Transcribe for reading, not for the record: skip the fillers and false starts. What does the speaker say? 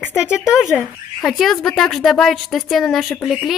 Кстати, тоже. Хотелось бы также добавить, что стены нашей поликлиники